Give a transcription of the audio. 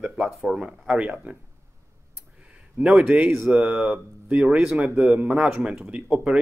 The platform Ariadne. Nowadays, the reason the management of the